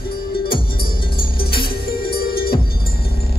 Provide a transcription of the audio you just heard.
(no speech)